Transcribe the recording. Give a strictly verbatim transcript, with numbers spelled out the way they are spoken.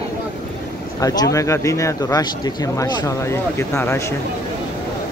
आज जुमे का दिन है तो रश देखें माशाअल्लाह ये कितना रश है।